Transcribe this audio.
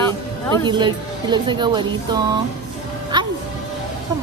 Like he looks like a güerito. Ay.